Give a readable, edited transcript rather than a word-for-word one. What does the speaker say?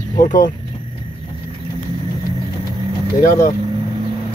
پر کن. نگه دار.